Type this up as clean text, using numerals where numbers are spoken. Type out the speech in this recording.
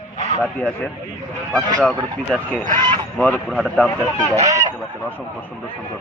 বাতি আছে, 500 টাকা করে পিস আজকে মহাদেবপুর হাটের দাম চাচ্ছে। গাইস, দেখতে পাচ্ছেন অসংখ্য সুন্দর সুন্দর।